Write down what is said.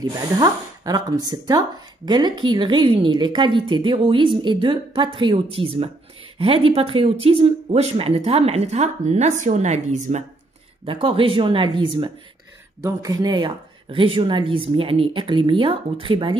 اللي بعدها رقم 6 قال لك il réunit les qualités d'héroïsme et de patriotisme. هذه patriotisme واش معناتها؟ معناتها nationalisme، d'accord، régionalisme. Donc هنايا régionalisme يعني إقليمية و tribalisme.